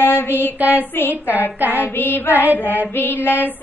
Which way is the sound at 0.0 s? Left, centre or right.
Left.